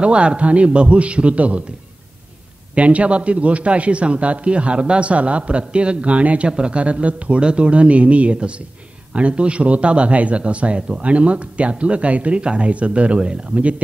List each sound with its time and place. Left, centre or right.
0.0 s a man's voice: right
2.7 s a man's voice: right